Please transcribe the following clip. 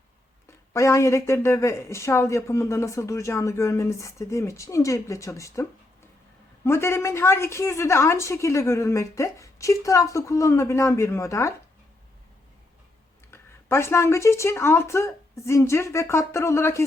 Bayan yeleklerinde ve şal yapımında nasıl duracağını görmenizi istediğim için ince iple çalıştım. Modelimin her iki yüzü de aynı şekilde görülmekte. Çift taraflı kullanılabilen bir model. Başlangıcı için 6 zincir ve katlar olarak.